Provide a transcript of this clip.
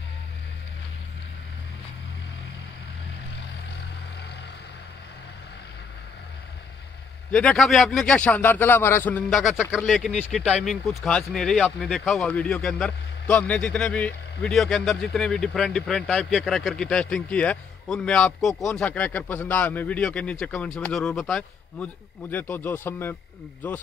ये देखा भी आपने क्या शानदार चला हमारा सुनंदा का चक्कर, लेकिन इसकी टाइमिंग कुछ खास नहीं रही, आपने देखा होगा वीडियो के अंदर। तो हमने जितने भी वीडियो के अंदर जितने भी different different type के क्रैकर की टेस्टिंग की है, उनमें आपको कौन सा क्रैकर पसंद आया हमें वीडियो के नीचे कमेंट्स में जरूर बताएं। मुझे तो जो सब